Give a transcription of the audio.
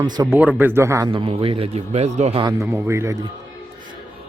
Собор в бездоганному вигляді, в бездоганному вигляді.